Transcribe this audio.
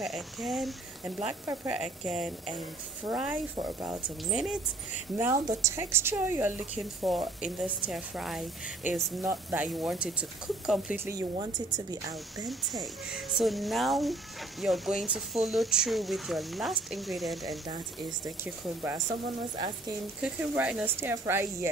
Again and black pepper again, and fry for about a minute. Now the texture you're looking for in this stir fry is not that you want it to cook completely, you want it to be al dente. So now you're going to follow through with your last ingredient, and that is the cucumber. Someone was asking, cucumber in a stir fry?